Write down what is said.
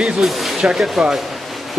Easily check it by.